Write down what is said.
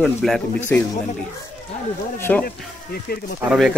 And black mix అయ్యి ఉందండి. So 60.